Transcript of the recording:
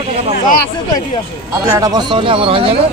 আপনার একটা বস্তা হলে আমার হয়ে যাবে।